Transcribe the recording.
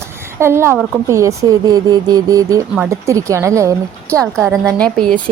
എല്ലാവർക്കും PSC എഴുതി എഴുതി എഴുതി എഴുതി എഴുതി മടുത്തിരിക്കുകയാണ് അല്ലേ? മിക്ക ആൾക്കാരും തന്നെ PSC.